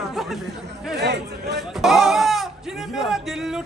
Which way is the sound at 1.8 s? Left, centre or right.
Centre.